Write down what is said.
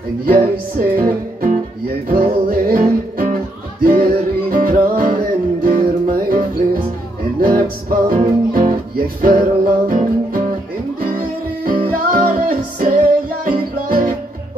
En jy sê jy wil hê deur die traan en deur my vlees, en ek's bang jy verlang, en deur die jare sê jy bly.